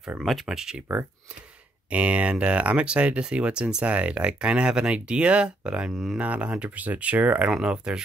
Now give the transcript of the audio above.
for much, much cheaper. And I'm excited to see what's inside. I kind of have an idea, but I'm not 100% sure. I don't know if there's